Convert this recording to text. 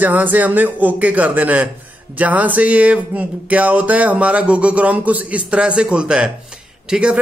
जहां से हमने ओके कर देना है। जहां से ये क्या होता है, हमारा गूगल क्रोम कुछ इस तरह से खुलता है, ठीक है।